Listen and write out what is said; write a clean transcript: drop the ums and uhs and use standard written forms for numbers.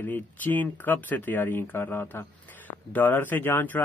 लिए चीन कब से तैयारियां कर रहा था। डॉलर से जान छुड़ा।